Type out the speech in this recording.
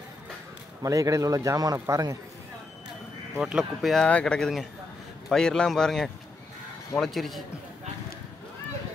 மளிகை கடையில் உள்ள ஜாமானை பாருங்கள், ரோட்டில் குப்பையாக கிடக்குதுங்க. பயிரெலாம் பாருங்கள் முளைச்சிருச்சு.